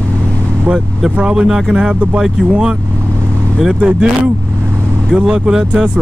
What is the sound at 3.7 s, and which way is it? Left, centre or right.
Speech, right.